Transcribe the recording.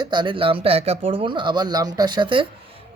তাহলে লামটা একা পড়বো না, আবার লামটার সাথে।